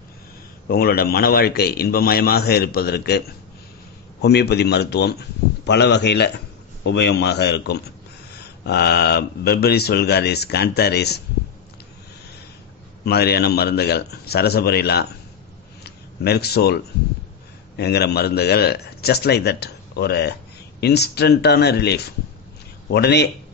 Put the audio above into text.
உங்களோட மன வாழ்க்கை இன்பமயமாக இருப்பதற்கு ஹோமியோபதி மருத்துவம் பல வகையில் உபயோகமாக இருக்கும். பெர்பரிஸ் வல்காரிஸ், காந்தாரிஸ் மாதிரியான மருந்துகள், சரசபரிலா, மெர்க்சோல் என்கிற மருந்துகள் just like that ஒரு இன்ஸ்டண்ட்டான ரிலீஃப் உடனே.